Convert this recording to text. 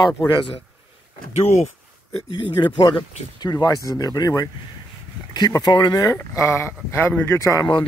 PowerPort has a dual, you can plug up to two devices in there. But anyway, keep my phone in there, having a good time on